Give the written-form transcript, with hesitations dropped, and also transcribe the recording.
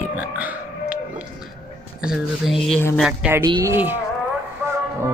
अपना। ऐसा सकते हैं, ये है मेरा टैडी।